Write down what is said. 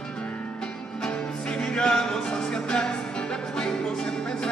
Si miramos hacia atrás, donde fuimos empezando.